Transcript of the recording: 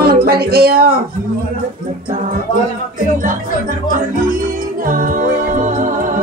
Magbalik kayo.